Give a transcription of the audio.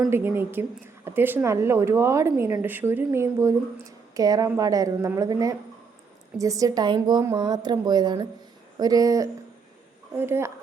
ഇങ്ങനെ നിൽക്കും. അത്യാവശ്യം നല്ല ഒരുപാട് മീനുണ്ട്. പക്ഷെ ഒരു മീൻ പോലും കയറാൻ പാടായിരുന്നു. നമ്മൾ പിന്നെ ജസ്റ്റ് ടൈം പോകാൻ മാത്രം പോയതാണ്. ഒരു ഒരു.